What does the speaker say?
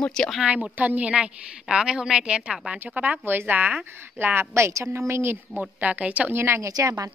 1,2 triệu một thân như thế này. Đó, ngày hôm nay thì em Thảo bán cho các bác với giá là 750.000 một cái chậu như này. Ngày trước em bán.